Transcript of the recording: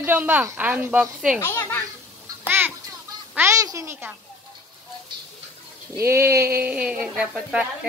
Dong, Bang, unboxing. Ayo, Bang. Nah, mari sini kau. Yeay, dapat paket.